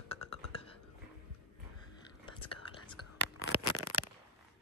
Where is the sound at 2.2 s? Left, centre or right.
Centre.